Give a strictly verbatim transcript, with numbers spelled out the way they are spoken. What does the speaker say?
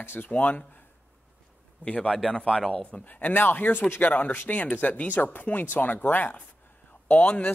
X is one. We have identified all of them. And now here's what you got to understand is that these are points on a graph. On this